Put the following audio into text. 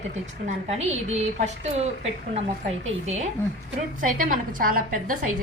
తెచ్చుకున్నాను, కానీ ఇది ఫస్ట్ పెట్టుకున్న మొక్క అయితే ఇదే. ఫ్రూట్స్ అయితే మనకు చాలా పెద్ద సైజు.